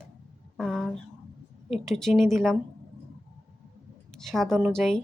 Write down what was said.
আর একটু চিনি দিলাম স্বাদ অনুযায়ী।